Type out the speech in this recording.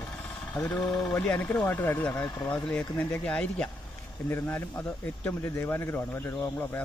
അതൊരു വലിയ അനുഗ്രഹമായിട്ട് കരുതുകയാണ്. അത് പ്രഭാതത്തിൽ ഏൽക്കുന്നതിന്റെയൊക്കെ ആയിരിക്കാം. എന്നിരുന്നാലും അത് ഏറ്റവും വലിയ ദൈവാനുഗ്രഹമാണ്. വല്ല രോഗങ്ങളോ.